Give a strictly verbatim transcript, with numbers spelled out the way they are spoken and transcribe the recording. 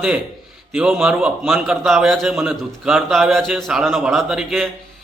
તેઓ મારું અપમાન કરતા આવ્યા છે, મને ધુતકારતા આવ્યા છે શાળાના વડા તરીકે.